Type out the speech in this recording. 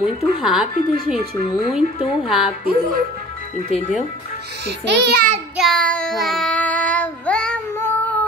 Muito rápido, gente. Muito rápido. Entendeu? E agora vamos.